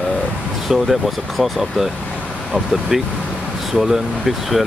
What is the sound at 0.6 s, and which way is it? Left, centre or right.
Speech, centre.